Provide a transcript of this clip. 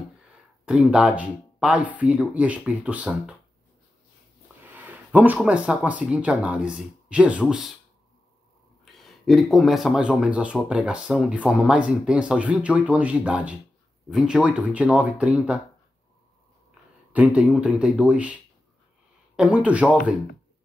Trindade, Pai, Filho e Espírito Santo. Vamos começar com a seguinte análise. Jesus, ele começa mais ou menos a sua pregação de forma mais intensa aos 28 anos de idade. 28, 29, 30, 31, 32. É muito jovem.